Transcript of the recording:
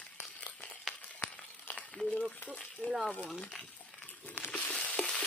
দিয়ে দেবো একটু লবণ।